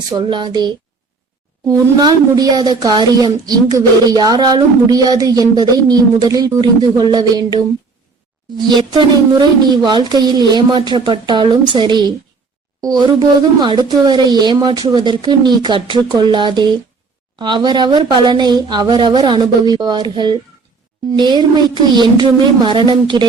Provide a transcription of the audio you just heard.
சொல்லாதே. உன்னால் முடியாத காரியம் இங்கு வேறு யாராலும் முடியாது என்பதை நீ முதலில் புரிந்து கொள்ள வேண்டும். எத்தனை முறை நீ வாழ்க்கையில் ஏமாற்றப்பட்டாலும் சரி, ஒருபோதும் அடுத்தவரை ஏமாற்றுவதற்கு நீ கற்றுக்கொள்ளாதே. அவரவர் பலனை அவரவர் அனுபவிப்பார்கள். நேர்மைக்கு என்றுமே மரணம் கிடையாது.